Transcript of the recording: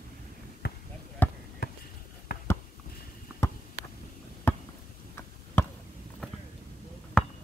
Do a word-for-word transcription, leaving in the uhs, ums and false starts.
That's what I heard, yeah.